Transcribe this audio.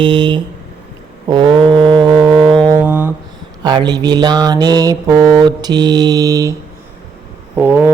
ஓம் அழிவிலானே போற்றி.